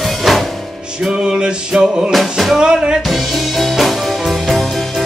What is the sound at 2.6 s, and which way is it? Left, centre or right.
Music, centre.